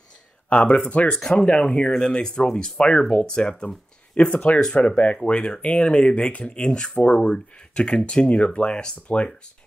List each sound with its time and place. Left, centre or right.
0.5 s speech: left